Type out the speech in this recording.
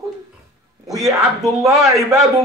وعبد الله عباد.